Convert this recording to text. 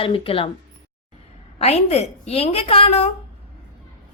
ஆரம்பிக்கலாம். 5 எங்க காணோம்?